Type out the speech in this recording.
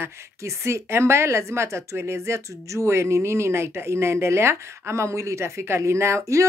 Kisii Empire. Lazima atatuelezea tujue ni nini inaendelea ama mwili itafika lini. Hiyo.